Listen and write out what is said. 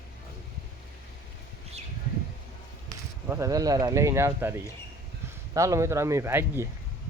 પાછા વહેલા લઈને આવતા રહીએ. ચાલો મિત્રો, અમે ભાગીએ.